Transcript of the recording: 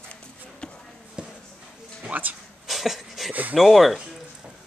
What? Ignore.